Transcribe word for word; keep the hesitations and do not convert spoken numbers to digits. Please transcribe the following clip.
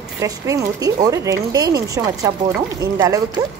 Fresh cream ஊற்றி ஒரு ரெண்டே நிமிஷம் வச்சா போதும். இந்த அளவுக்கு.